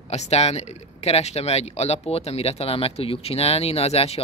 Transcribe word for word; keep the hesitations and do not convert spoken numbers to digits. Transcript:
Aztán kerestem egy alapot, amire talán meg tudjuk csinálni. Na, az első.